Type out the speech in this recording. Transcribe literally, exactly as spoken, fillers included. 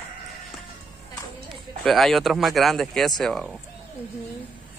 Pero hay otros más grandes que ese, babo. Uh-huh.